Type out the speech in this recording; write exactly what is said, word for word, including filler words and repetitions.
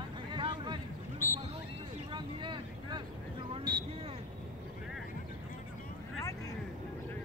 Hey, Alex, the middle's wide open. Around the edge. Good. Run it again.